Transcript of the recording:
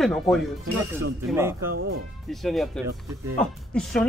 のこういうコネクションってメーカーを一緒にやってる。やってて。あ、一緒に。